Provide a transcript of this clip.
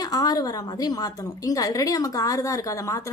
6 வர மாதிரி மாற்றணும். இங்கே ஆல்ரெடி நமக்கு 6 தான் இருக்குது, அதை மாற்றணும்.